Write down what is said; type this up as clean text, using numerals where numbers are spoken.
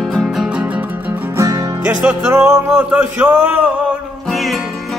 Και στο τρόμο το χιόνι.